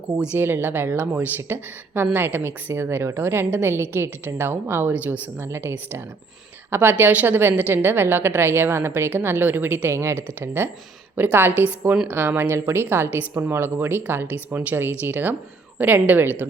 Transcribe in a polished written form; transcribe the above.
കൂജയിലുള്ള വെള്ളം ഒഴിച്ചിട്ട് നന്നായിട്ട് മിക്സ് ചെയ്ത് തരും കേട്ടോ. ഒരു 2 നെല്ലിക്ക ഇട്ടിട്ടുണ്ടാവും ആ ഒരു ജ്യൂസും നല്ല ടേസ്റ്റാണ്. അപ്പോൾ അത്യാവശ്യം അത് വെന്തിട്ടുണ്ട്. വെള്ളമൊക്കെ ഡ്രൈ ആയി വന്നപ്പോഴേക്കും നല്ല ഒരു പിടി തേങ്ങ എടുത്തിട്ടുണ്ട്. ഒരു 1/4 ടീസ്പൂൺ മഞ്ഞൾപ്പൊടി, 1/4 ടീസ്പൂൺ മുളക് പൊടി, 1/4 ടീസ്പൂൺ ചെറിയ ജീരകം, ഒരു 2 വെളുത്തുള്ളി.